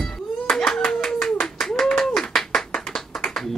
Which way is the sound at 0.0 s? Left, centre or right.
Centre.